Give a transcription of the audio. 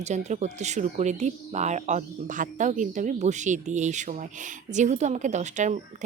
যন্ত্র করতে শুরু করে দিই, আর ভাতটাও কিন্তু আমি বসিয়ে দিই এই সময়। যেহেতু আমাকে 10টার।